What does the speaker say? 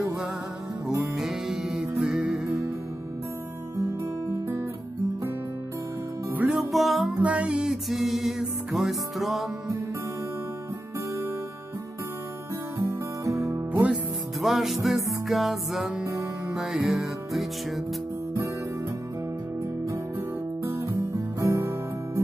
Умей ты. В любом наитии сквозь трон. Пусть дважды сказанное тычет.